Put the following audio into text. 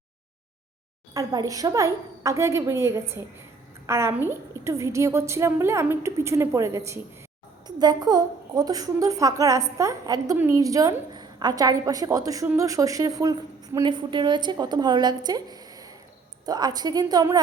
আর বাড়ির সবাই আগে আগে বেরিয়ে গেছে, আর আমি একটু ভিডিও করছিলাম বলে আমি একটু পিছনে পড়ে গেছি। তো দেখো কত সুন্দর ফাঁকা রাস্তা, একদম নির্জন, আর চারিপাশে কত সুন্দর সর্ষের ফুল মানে ফুটে রয়েছে, কত ভালো লাগছে। তো আজকে কিন্তু আমরা।